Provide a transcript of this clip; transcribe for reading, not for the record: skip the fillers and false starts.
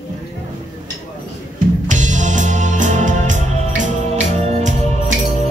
(no speech)